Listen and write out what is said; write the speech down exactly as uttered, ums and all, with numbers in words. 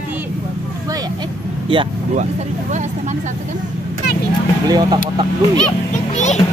Dua ya? Eh, Iya, dua. Nutrisari dua, es teh manis satu kan? Beli otak-otak dulu ya.